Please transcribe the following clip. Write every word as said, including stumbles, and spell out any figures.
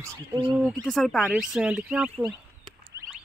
ओ कितने सारे पैरट्स हैं, दिख रहे हैं आपको?